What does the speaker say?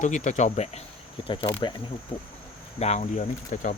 Tu kito cobek. Kito cobek ni upuk daung dio ni kito cobek.